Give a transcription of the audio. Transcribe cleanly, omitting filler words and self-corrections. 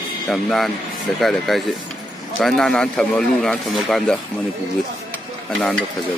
ꯌꯥꯝ ꯅꯥꯟ ꯂꯩꯀꯥꯏ ꯂꯩꯀꯥꯏꯁꯦ ꯁꯨꯃꯥꯏꯅ ꯅꯥꯟ ꯅꯥꯟ ꯊꯝꯃ, ꯂꯨ ꯅꯥꯟ ꯊꯝꯃꯀꯥꯟꯗ ꯃꯅꯤꯄꯨꯔꯒꯤ ꯑꯅꯥꯟꯕ ꯐꯖꯕ꯫